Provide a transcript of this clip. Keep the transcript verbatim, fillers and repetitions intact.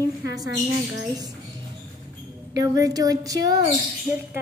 Rasanya guys, double coco. Yuk kita.